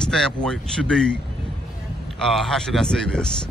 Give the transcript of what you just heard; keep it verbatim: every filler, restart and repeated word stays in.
Standpoint, should they, uh, how should I say this?